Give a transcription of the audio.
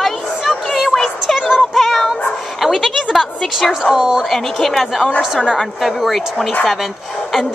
He's so cute. He weighs 10 little pounds. And we think he's about 6 years old, and he came in as an owner surrender on February 27th. And